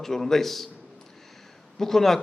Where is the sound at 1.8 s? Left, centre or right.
Centre.